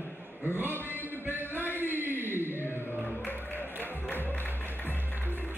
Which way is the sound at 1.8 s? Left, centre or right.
Right.